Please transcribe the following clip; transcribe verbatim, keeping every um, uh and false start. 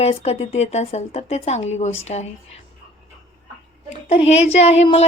वेळेस कधी देत असाल तर ते चांगली गोष्ट आहे. तर हे जे आहे मला.